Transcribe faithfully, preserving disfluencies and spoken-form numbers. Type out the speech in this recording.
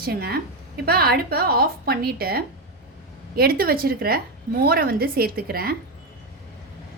இப்போ அடுப்பை ஆஃப் பண்ணிவிட்டு எடுத்து வச்சுருக்கிற மோரை வந்து சேர்த்துக்கிறேன்.